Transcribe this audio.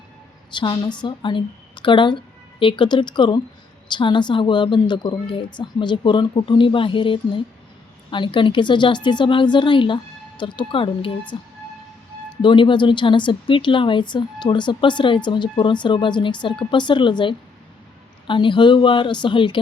छान असं आणि कडा एकत्रित करून छान असा हा गोळा बंद करून घ्यायचा, म्हणजे पुरण कुठूनही बाहेर येत नाही. आणि कणकेचा जास्तीचा भाग जर राहिला तर तो काढून घ्यायचा. दोन्ही बाजूनी छान असं पीठ लावायचं, थोडंसं पसरायचं, म्हणजे पुरण सर्व बाजूने एकसारखं पसरलं जाईल. आणि हळूवार असं हलक्या.